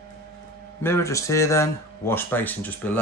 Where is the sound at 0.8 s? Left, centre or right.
Centre.